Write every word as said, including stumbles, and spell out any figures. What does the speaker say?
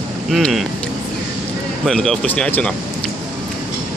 Ммм. Блин, така вкуснятина.